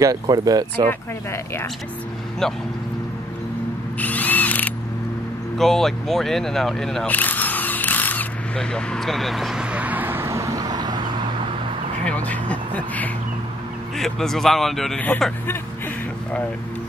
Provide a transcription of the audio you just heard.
Got quite a bit, so. I got quite a bit, yeah. No. Go like more in and out, in and out. There you go. It's gonna get in. Hang on. Liz goes, I don't want to do it anymore. All right.